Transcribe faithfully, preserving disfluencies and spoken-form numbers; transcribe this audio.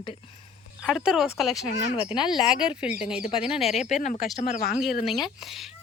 அடுத்த rose collection என்னென்னு பார்த்தீங்கன்னா லேகர் ஃபீல்டுங்க. இது பார்த்தீங்கன்னா நிறைய பேர் நம்ம கஸ்டமர் வாங்கியிருந்தீங்க.